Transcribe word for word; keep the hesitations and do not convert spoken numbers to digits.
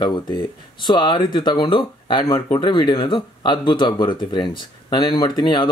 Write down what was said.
ಆಗುತ್ತೆ. ಸೊ ಆ ರೀತಿ ತಗೊಂಡು ಆ್ಯಡ್ ಮಾಡಿಕೊಟ್ರೆ ವಿಡಿಯೋ ಅನ್ನೋದು ಅದ್ಭುತವಾಗಿ ಬರುತ್ತೆ ಫ್ರೆಂಡ್ಸ್. ನಾನೇನು ಮಾಡ್ತೀನಿ, ಯಾವುದೋ.